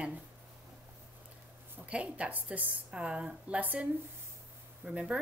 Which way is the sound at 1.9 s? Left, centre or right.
Centre.